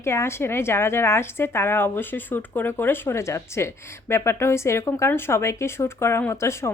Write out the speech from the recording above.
আসে নাই, যারা যারা আসছে তারা অবশ্যই শ্যুট করে করে সরে যাচ্ছে। ব্যাপারটা হয়েছে এরকম, কারণ সবাইকে শ্যুট করার মতো।